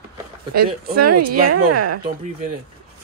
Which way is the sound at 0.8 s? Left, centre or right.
Right.